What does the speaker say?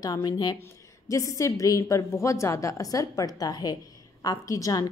Vitamin है जिससे brain पर बहुत ज़्यादा असर पड़ता है। आपकी जान।